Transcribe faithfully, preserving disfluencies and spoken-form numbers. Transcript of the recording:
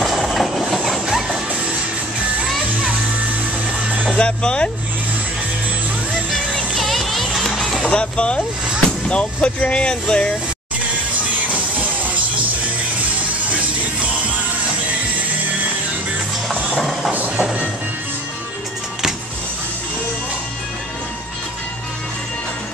Is that fun? Is that fun? Don't put your hands there.